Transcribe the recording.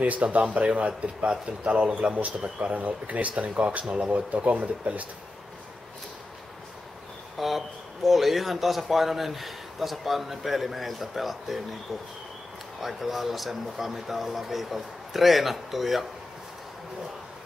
Gnistan Tampere United päättynyt täällä Oulunkylän Musta-Pekka Areenalla Gnistanin 2-0 voittoa. Kommentit pelistä? Oli ihan tasapainoinen peli meiltä. Pelattiin niin kuin aika lailla sen mukaan, mitä ollaan viikolla treenattu. Ja